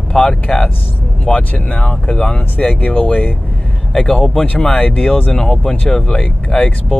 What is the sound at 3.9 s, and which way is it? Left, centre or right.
Speech, centre.